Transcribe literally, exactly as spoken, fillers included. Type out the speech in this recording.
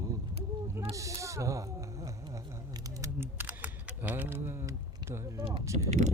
박달재.